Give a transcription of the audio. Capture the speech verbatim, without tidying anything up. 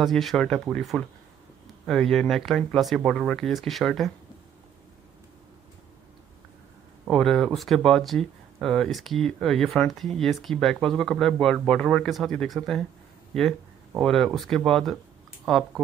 ये शर्ट है पूरी फुल, ये neck line plus ये बॉर्डर वर्क, ये इसकी शर्ट है। और उसके बाद जी इसकी ये फ्रंट थी, ये इसकी बैक बाजू का कपड़ा है बॉर्डर वर्क के साथ, ये देख सकते हैं ये। और उसके बाद आपको।